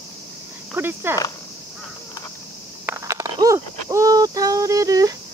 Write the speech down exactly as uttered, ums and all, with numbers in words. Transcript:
これさ、おお、倒れる。